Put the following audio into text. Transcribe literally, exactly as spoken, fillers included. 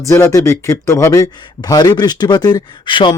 জেলাতে বিক্ষিপ্তভাবে ভারী বৃষ্টিপাতের।